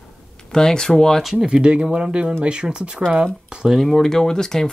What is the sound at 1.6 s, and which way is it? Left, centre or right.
Speech, right.